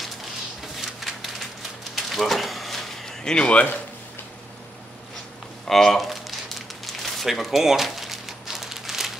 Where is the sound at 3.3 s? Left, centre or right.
Left.